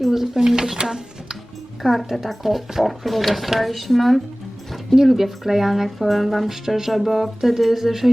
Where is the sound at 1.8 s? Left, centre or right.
Centre.